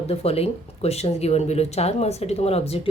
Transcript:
The following questions given below. 4 मार्क्ससाठी तुम्हाला objective.